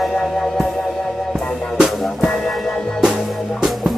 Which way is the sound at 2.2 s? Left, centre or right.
Centre.